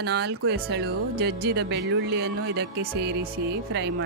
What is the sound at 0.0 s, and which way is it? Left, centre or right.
Speech, right.